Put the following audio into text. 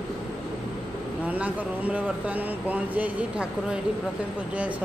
ନନାଙ୍କ ରୁମ୍ରେ ବର୍ତ୍ତମାନ ମୁଁ ପହଞ୍ଚି ଯାଇଛି। ଠାକୁର ଏଇଠି ପ୍ରଥମେ ପୂଜା।